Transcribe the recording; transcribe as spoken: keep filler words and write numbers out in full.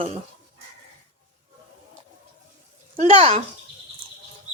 എന്താ?